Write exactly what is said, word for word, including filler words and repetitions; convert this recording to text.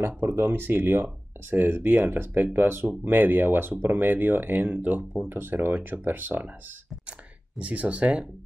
Por domicilio se desvían respecto a su media o a su promedio en dos punto cero ocho personas. Inciso C.